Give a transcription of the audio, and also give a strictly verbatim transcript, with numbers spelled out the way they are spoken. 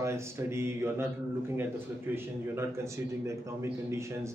Study, you are not looking at the fluctuation, you are not considering the economic conditions.